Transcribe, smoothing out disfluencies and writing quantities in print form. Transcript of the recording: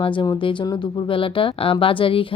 মাঝে মধ্যে, এই জন্য দুপুরবেলাটা বাজারই।